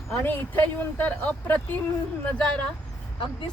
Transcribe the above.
आणि इथे येऊन तर अप्रतिम नजारा अगदी.